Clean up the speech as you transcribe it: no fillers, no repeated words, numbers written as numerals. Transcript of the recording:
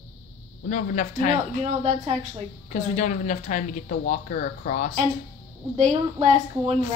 We don't have enough time. You know that's actually because we don't have enough time to get the walker across. And they don't last one round.